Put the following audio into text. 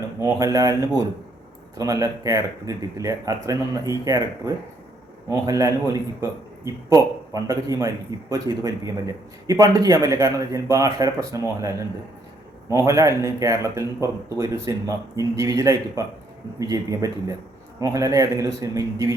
മോഹൻലാലിന് പോലും ഇത്ര നല്ല ക്യാരക്ടർ കിട്ടിയിട്ടില്ല. അത്രയും നന്ന ഈ ക്യാരക്ടർ മോഹൻലാലിന് പോലും ഇപ്പോൾ പണ്ടൊക്കെ ചെയ്യുമായിരിക്കും, ഇപ്പോൾ ചെയ്ത് ഫലിപ്പിക്കാൻ പറ്റില്ല. ഈ പണ്ട് ചെയ്യാൻ പറ്റില്ല. കാരണം എന്താ വെച്ചാൽ ഭാഷയുടെ പ്രശ്നം മോഹൻലാലിനുണ്ട്. മോഹൻലാലിന് കേരളത്തിൽ നിന്ന് പുറത്ത് പോയൊരു സിനിമ ഇൻഡിവിജ്വലായിട്ട് ഇപ്പം വിജയിപ്പിക്കാൻ പറ്റില്ല. മോഹൻലാൽ ഏതെങ്കിലും സിനിമ ഇൻഡിവിജ്വൽ.